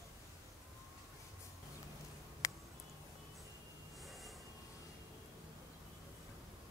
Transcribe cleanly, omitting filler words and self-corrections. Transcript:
(no speech)